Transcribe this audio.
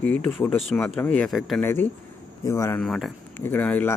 ఇటు ఫొటోస్ మాత్రమే ఈ ఎఫెక్ట్ అనేది ఇవ్వాలన్నమాట. ఇక్కడ ఇలా.